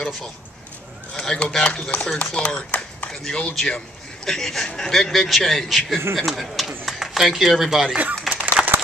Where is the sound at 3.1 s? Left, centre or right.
Centre.